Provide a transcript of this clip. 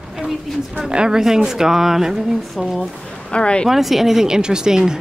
Everything's probably sold. Everything's gone. Everything's sold. All right. Want to see anything interesting?